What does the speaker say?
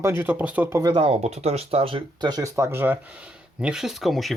Będzie to po prostu odpowiadało, bo to też jest tak, że nie wszystko musi.